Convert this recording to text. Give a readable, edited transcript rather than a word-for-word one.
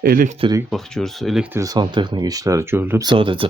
Elektrik, bax görürsünüz, elektrik santexnik işləri görülüb. Sadəcə.